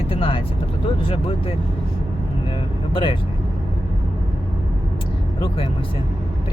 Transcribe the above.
Перетинається. Тобто тут вже будьте обережні. Рухаємося.